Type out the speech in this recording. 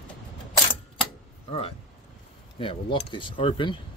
All right, now we'll lock this open.